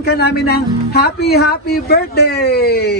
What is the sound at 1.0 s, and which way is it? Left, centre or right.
Speech, left.